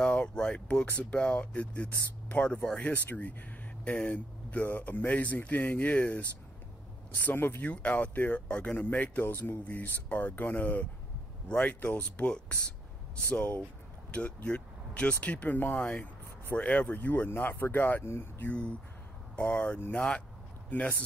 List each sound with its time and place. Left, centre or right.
0.0 s speech: centre
7.3 s speech: left
19.3 s speech: left
20.7 s speech: left